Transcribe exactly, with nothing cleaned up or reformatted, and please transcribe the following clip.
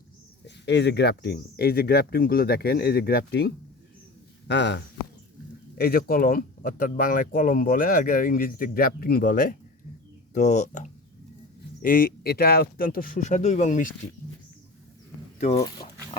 এই যে গ্রাফটিং, এই যে গ্রাফটিংগুলো দেখেন, এই যে গ্রাফটিং, হ্যাঁ, এই যে কলম, অর্থাৎ বাংলায় কলম বলে আর ইংরেজিতে গ্রাফটিং বলে। তো এই এটা অত্যন্ত সুস্বাদু এবং মিষ্টি। তো।